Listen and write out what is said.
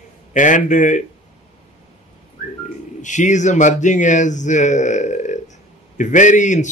And she is emerging as a very